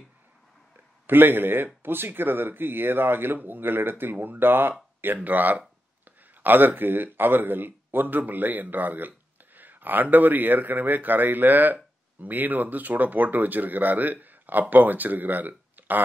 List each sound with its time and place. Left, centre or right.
1.0 s speech: right